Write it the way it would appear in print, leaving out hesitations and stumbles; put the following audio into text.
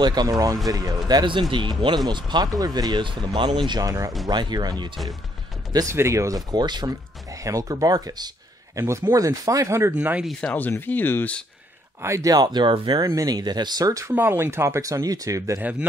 Click on the wrong video. That is indeed one of the most popular videos for the modeling genre right here on YouTube. This video is, of course, from Hamilkar Barkas. And with more than 590,000 views, I doubt there are very many that have searched for modeling topics on YouTube that have